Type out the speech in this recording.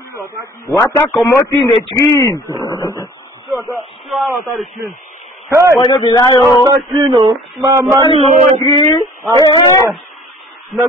Water comot in the tree. See how water dey clean. Hey! Boy, no be lie o. Water clean o. Mama mia. Drink. Hey. Na